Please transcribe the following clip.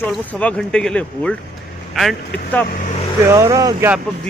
Almost 1.25 घंटे के लिए होल्ड एंड इतना प्यारा गैप अप।